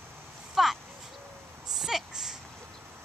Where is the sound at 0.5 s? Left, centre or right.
Centre.